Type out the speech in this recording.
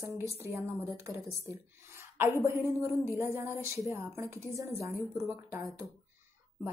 स्त्रियांना मदत करत असतील. आई बहिणींवरून दिल्या जाणाऱ्या शिव्या आपण किती जण जाणीवपूर्वक टाळतो.